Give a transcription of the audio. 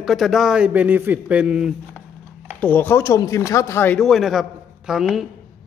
ก็จะได้ benefit เป็น ตั๋วเข้าชมทีมชาติไทยด้วยนะครับ ทั้ง